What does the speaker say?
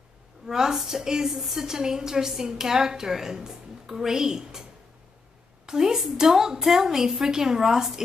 Rust is such an interesting character and great. Please don't tell me freaking Rust.